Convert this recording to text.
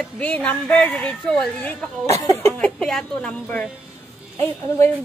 FB number diretso, wala pa kauso ang FB ato number. Ay, ano ba yun?